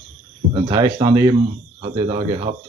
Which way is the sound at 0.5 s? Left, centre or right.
Centre.